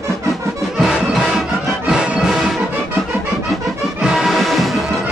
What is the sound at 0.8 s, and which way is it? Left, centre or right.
Music, centre.